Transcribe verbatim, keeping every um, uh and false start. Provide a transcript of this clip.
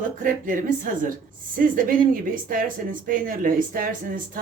Kreplerimiz hazır. Siz de benim gibi isterseniz peynirle, isterseniz